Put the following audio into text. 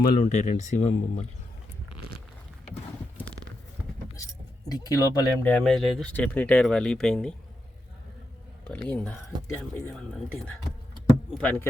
బొమ్మలు ఉంటాయి, రెండు సింహం బొమ్మలు. డిక్కీ లోపల ఏం డ్యామేజ్ లేదు. Stepney tyre వలిగిపోయింది. పలిగిందా? డ్యామేజ్ ఏమన్నా అంటిందా? పనికి.